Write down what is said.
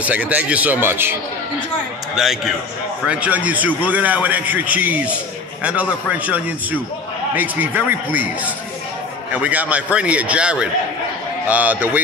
Second. Thank you so much. Enjoy. Thank you. French onion soup. Look at that with extra cheese. Another French onion soup. Makes me very pleased. And we got my friend here, Jared, the